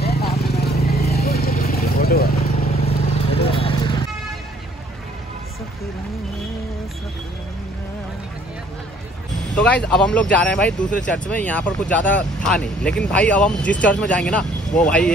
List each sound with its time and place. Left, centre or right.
0.0 s vehicle: left
3.3 s vehicle: centre
9.6 s speech: centre